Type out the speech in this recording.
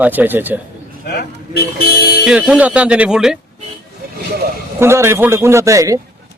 আচ্ছা আচ্ছা আচ্ছা, কোন জাতে আনছেন এই ফুলটি? কোন জাতের এই ফুলটি? কোন জাতে?